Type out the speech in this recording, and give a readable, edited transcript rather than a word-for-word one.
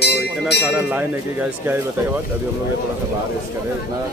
तो इतना सारा लाइन है कि गाइस क्या ही बताइए बात। अभी हम लोग ये थोड़ा सा बाहर रेस्ट कर रहे हैं, इतना।